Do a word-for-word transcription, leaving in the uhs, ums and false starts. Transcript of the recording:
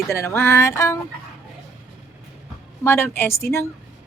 Ito na naman ang Madam S T ng